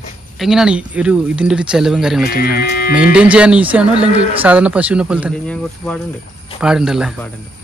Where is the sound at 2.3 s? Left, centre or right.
Left.